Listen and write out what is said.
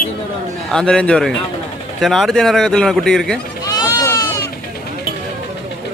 அந்த ரேஞ்ச் வருங்க. சரி, அடுத்து என்ன ரகத்தில் குட்டி இருக்குது?